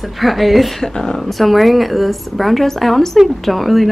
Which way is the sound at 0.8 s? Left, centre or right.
Centre.